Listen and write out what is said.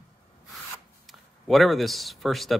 Whatever this first step